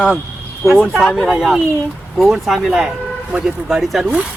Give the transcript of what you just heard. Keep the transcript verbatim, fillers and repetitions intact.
कोण असं का सामील आहे यार? मी? कोण सामील आहे? म्हणजे तू गाडी चालू.